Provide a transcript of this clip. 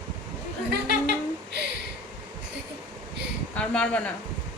আর মারবা না।